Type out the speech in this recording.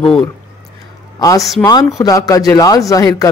ज़बूर। आसमान खुदा का जलाल ज़ाहिर।